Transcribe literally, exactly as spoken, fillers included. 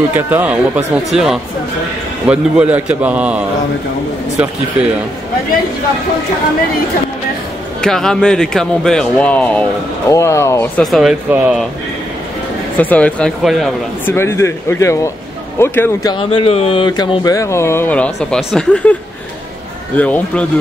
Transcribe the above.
Kata, on va pas se mentir. On va de nouveau aller à Akihabara, se faire kiffer. Hein. Manuel, il va prendre caramel et camembert. Caramel et camembert, waouh, waouh, ça, ça va être, euh, ça, ça va être incroyable. C'est validé. Ok, bon. Ok, donc caramel, euh, camembert, euh, voilà, ça passe. Il y a vraiment plein de